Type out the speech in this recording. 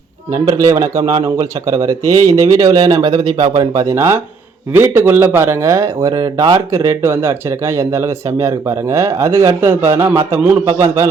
நண்பர்களே வணக்கம், நான் உங்கள் சக்கரவர்த்தி. இந்த வீடியோவில் நம்ம எதை பற்றி பார்க்க போகிறேன்னு பார்த்தீங்கன்னா, வீட்டுக்குள்ளே பாருங்கள், ஒரு டார்க் ரெட் வந்து அடிச்சிருக்கேன். எந்த அளவுக்கு செம்மையாக இருக்குது பாருங்கள். அதுக்கு அடுத்து வந்து பார்த்தீங்கன்னா மற்ற மூணு பக்கம் வந்து பார்த்தீங்கன்னா.